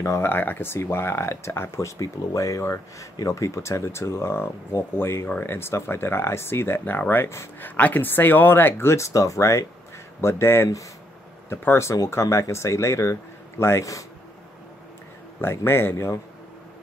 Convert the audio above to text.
I can see why I push people away, or, you know, people tended to walk away and stuff like that. I see that now, right? I can say all that good stuff, right? But then the person will come back and say later, like, man, you know,